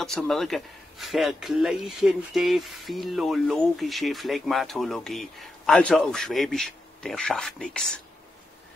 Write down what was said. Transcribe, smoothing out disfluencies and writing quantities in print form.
Zu merken, vergleichende philologische Phlegmatologie. Also auf Schwäbisch, der schafft nichts.